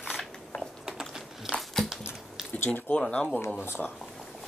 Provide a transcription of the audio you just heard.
一日コーラ何本飲むんですか？